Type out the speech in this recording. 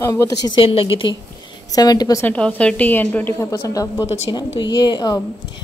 बहुत अच्छी सेल लगी थी, 70% off, 30 and 25% off, बहुत अच्छी ना। तो ये।